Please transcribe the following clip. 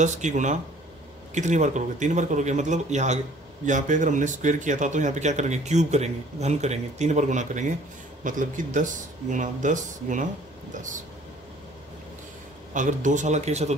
10 की गुणा कितनी बार करोगे, 3 बार करोगे। मतलब यहाँ पे अगर हमने स्क्वायर किया था तो यहाँ पे क्या करेंगे, क्यूब करेंगे, घन करेंगे, 3 बार गुणा करेंगे, मतलब कि 10 गुणा 10 गुणा 10। अगर 2 साल का केस है तो।